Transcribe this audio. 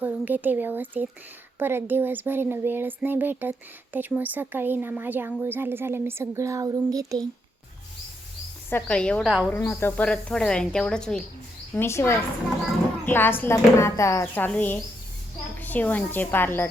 करून घेते व्यवस्थित. परत दिवसभर ना वेळच नाही भेटत, त्याच्यामुळे सकाळी ना माझी आंघोळ झालं झालं मी सगळं आवरून घेते. सकाळी एवढं आवरून होतं, परत थोड्या वेळाने तेवढंच होईल. मी शिवाय क्लासला पण आता चालू आहे शिवणचे पार्लर.